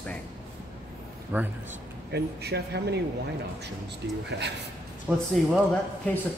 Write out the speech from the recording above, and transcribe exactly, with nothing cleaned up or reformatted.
Spain. Very nice. And Chef, how many wine options do you have? Let's see. Well, that case of